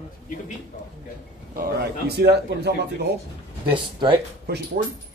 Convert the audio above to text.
You can peek. All right. You see that? What I'm talking about through the hole? This, right? Push it forward.